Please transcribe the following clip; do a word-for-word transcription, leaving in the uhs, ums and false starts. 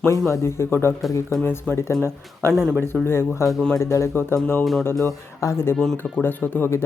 ಮಹಿಮಾ ಅದು ಹೇಗೋ ಡಾಕ್ಟರ್ಗೆ ಕನ್ವಿನ್ಸ್ ಮಾಡಿ ತನ್ನ ಅಣ್ಣನ ಬಳಿ ಸುಳ್ಳು ಹೇಗೋ ಹಾಗೂ ಮಾಡಿದ್ದಾಳೆ. ಗೌತಮ್ ನೋವು ನೋಡಲು ಆಗದೆ ಭೂಮಿಕಾ ಕೂಡ ಸೋತು ಹೋಗಿದ್ದಾಳೆ.